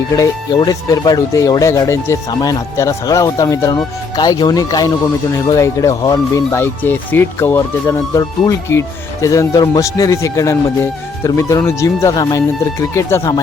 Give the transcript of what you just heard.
इकडे एवढे spare part होते, एवढ्या गाड्यांचे सामान, हत्यारा सगळा होता मित्रांनो. काय घेऊन ये, काय नको मित्रांनो. हे बघा, इकडे हॉर्न बिन, बाईकचे सीट कवर, त्याच्यानंतर टूल किट, त्याच्यानंतर मशिनरी सेकंड हँडमध्ये. तर मित्रांनो, जिमचा सामान, नंतर क्रिकेटचा सामान.